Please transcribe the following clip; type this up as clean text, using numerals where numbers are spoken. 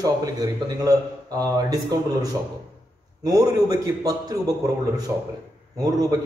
ഷോപ്പിൽ കയറി, ഇപ്പം നിങ്ങൾ ഡിസ്കൗണ്ട് ഉള്ളൊരു ഷോപ്പ്, 100 രൂപയ്ക്ക് 10 രൂപ കുറവുള്ളൊരു ഷോപ്പിൽ 100 രൂപയ്ക്ക്.